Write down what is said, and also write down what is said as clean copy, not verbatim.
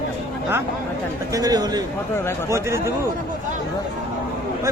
হ্যাঁ, কেঙ্গরি হলি? কত ভাই, কত? 35 দিব।